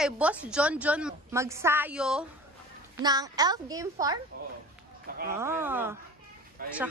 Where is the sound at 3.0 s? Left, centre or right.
Centre.